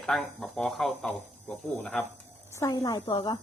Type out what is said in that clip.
ตั้งบ่ปอข้าวเต่าตั๋วปู้นะครับ ใส่หลายตั๋วก่อ